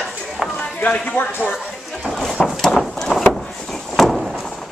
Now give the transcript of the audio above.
You got to keep working for it.